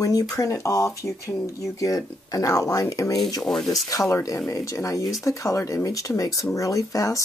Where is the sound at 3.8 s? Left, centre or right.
Left.